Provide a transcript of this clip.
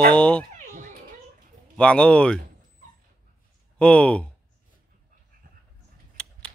Vàng ơi. Ô.